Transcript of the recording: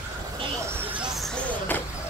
Eight, the top four.